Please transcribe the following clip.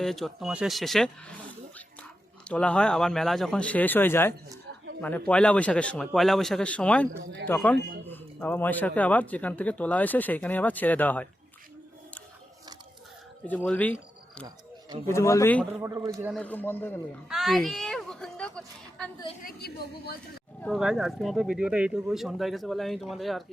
চৈত্র মাসের শেষে তোলা হয়। আবার মেলা যখন শেষ হয়ে যায়, মানে পয়লা বৈশাখের সময় তখন বাবা মহেশ্বরকে আবার যেখান থেকে তোলা হয়েছে সেইখানে আবার ছেড়ে দেওয়া হয়। কিছু বলবি? কিছু বলবি? ফটর ফটর করে সেখানে এরকম বন্ধ হয়ে গেল কেন? কি? আরে বন্ধ কর, আমি তোদের সাথে কি বকবো বল? তো গাইজ, আজকের মতো ভিডিওটা এইটুকুই। সন্ধ্যা হয়ে গেছে বলে আমি তোমাদের আর কি।